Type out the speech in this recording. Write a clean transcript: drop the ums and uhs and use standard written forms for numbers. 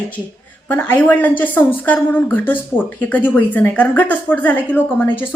पण आईवडिलांचे संस्कार म्हणून घटस्फोट हे कधी व्हायचं नाही, कारण घटस्फोट झाला की लोक म्हणायचे.